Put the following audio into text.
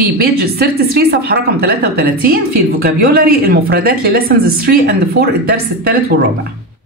في page 33، صفحة رقم 33، في ال vocabulary، المفردات ل lessons 3 and 4، الدرس الثالث والرابع.